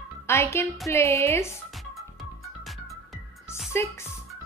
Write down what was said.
I can place 6.